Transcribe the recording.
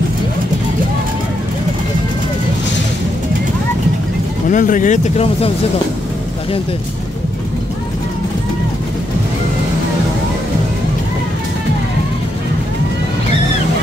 Manuel Reguerete, creo me están diciendo la gente.